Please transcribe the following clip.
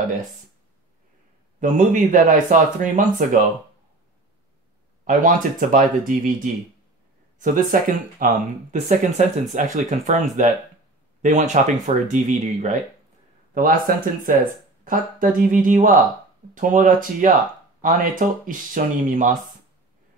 です。The movie that I saw 3 months ago, I wanted to buy the DVD. So this second sentence actually confirms that they went shopping for a DVD, right? The last sentence says, 買った DVD は友達や姉と一緒に見ます。